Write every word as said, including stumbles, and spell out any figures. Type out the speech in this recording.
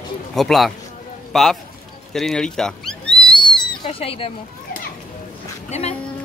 Hopla. Pav, který nelítá. Ukaž, já jí vemu. Jdeme.